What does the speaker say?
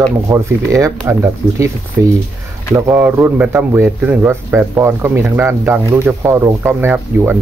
ยอดมงคล CPF อันดับอยู่ที่ 14 แล้วก็รุ่นแบนตัมเวทที่118 ปอนด์ก็มีทางด้านดังลูกเจ้าพ่อโรงต้อมนะครับอยู่อัน